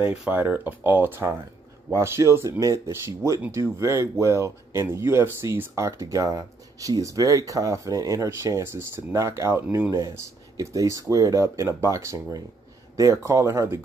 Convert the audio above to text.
Fighter of all time. While Shields admit that she wouldn't do very well in the UFC's octagon, she is very confident in her chances to knock out Nunes if they squared up in a boxing ring. They are calling her the